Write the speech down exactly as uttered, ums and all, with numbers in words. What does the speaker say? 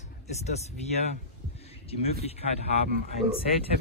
Ist, dass wir die Möglichkeit haben, einen Zellteppich.